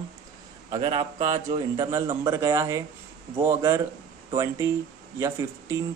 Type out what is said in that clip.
अगर आपका जो इंटरनल नंबर गया है वो अगर 20 या 15।